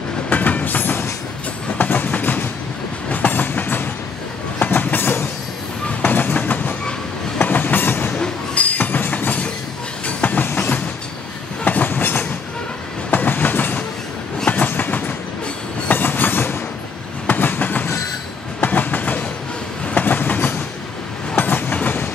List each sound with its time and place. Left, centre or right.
0.3 s train: left
8.5 s music: left
10.0 s train: left